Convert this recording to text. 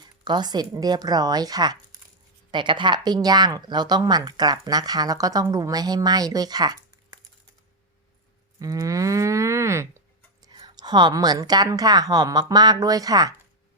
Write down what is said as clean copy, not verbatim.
ก็เสร็จเรียบร้อยค่ะ แต่กระทะปิ้งย่างเราต้องหมั่นกลับนะคะ แล้วก็ต้องดูไม่ให้ไหม้ด้วยค่ะ หอมเหมือนกันค่ะ หอมมากๆด้วยค่ะ